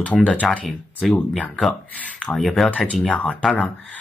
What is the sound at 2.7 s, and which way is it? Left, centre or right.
Speech, left.